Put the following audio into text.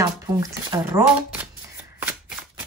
.ro.